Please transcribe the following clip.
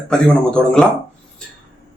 பதிவை நம்ம தொடங்கலாம்.